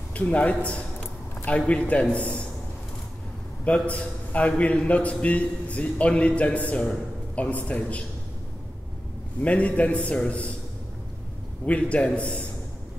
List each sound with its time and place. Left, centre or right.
0.1 s a man's voice: left
3.6 s a man's voice: left
9.4 s a man's voice: left
11.6 s a man's voice: left